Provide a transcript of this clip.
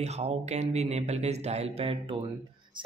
How can we enable guys Dialpad tone?